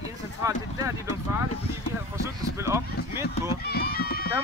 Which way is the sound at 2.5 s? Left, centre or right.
Centre.